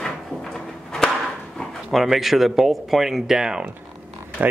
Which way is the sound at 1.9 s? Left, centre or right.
Centre.